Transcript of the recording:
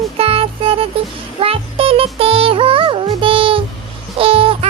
का सर्दी वाटेल ते होऊ दे. ए.